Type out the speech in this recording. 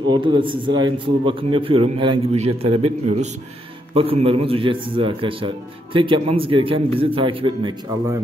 Orada da sizlere ayrıntılı bakım yapıyorum. Herhangi bir ücret talep etmiyoruz. Bakımlarımız ücretsizdir arkadaşlar. Tek yapmanız gereken bizi takip etmek. Allah'a